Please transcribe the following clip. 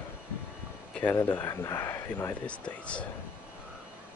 Canada and United States.